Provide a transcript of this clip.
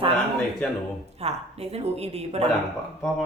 บ่ดังเลขเซียนอู ค่ะเลขเซียนอูอีหลีบ่ บ่ดังเพราะว